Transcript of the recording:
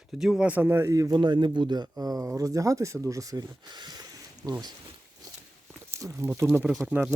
Тоді у вас вона не буде роздягатися дуже сильно. Ось. Бо тут, наприклад, на